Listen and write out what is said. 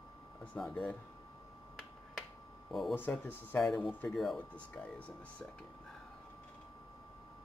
That's not good. Well, we'll set this aside and we'll figure out what this guy is in a second.